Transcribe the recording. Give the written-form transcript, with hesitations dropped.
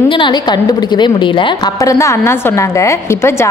எங்கனாலே கண்டுபிடிக்கவே முடியல. அப்புறம் தான் அண்ணா சொன்னாங்க, இப்ப.